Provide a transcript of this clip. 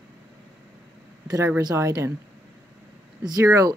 that I reside in. Zero